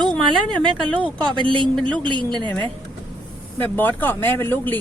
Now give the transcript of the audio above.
ลูกมาแล้วเนี่ยแม่กับลูกเกาะเป็นลิงเป็นลูกลิงเลยเห็นไหม แบบบอสเกาะแม่เป็นลูกลิง